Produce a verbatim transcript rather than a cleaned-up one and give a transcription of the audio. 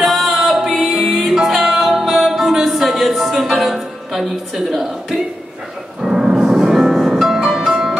Drápy, tam bude sedět smrt, paní chce drápy.